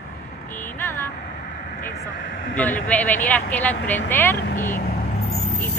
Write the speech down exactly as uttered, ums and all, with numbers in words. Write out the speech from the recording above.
Y nada, eso. Bien. Volver, venir a Esquel a emprender y, y